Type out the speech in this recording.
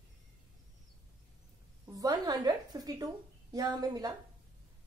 152 यहाँ हमें मिला।